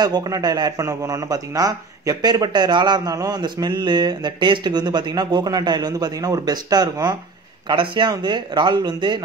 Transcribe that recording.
Coconut oil add பண்ண போனோம்னு பார்த்தீங்கன்னா எப்பேற்பட்ட இறாலாக இருந்தாலும் அந்த ஸ்மெல்லு அந்த டேஸ்ட்டுக்கு வந்து பார்த்தீங்கன்னா கோகோனட் ஆயில் வந்து பார்த்தீங்கன்னா ஒரு பெஸ்ட்டாக இருக்கும். கடைசியாக வந்து இறால் வந்து.